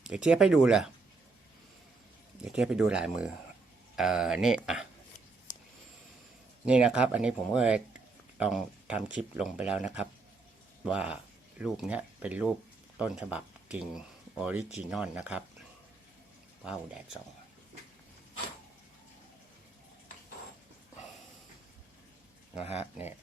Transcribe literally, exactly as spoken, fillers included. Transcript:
เดี๋ยวเทียบให้ดูเลย เดี๋ยวเทียบให้ดูลายมือ เอ่อ นี่อ่ะ นี่นะครับ อันนี้ผมก็เลย ลองทำคลิปลงไปแล้วนะครับ ว่ารูปเนี้ยเป็นรูปต้นฉบับจริง original นะครับ ว้าวแดดส่อง นะฮะเนี่ย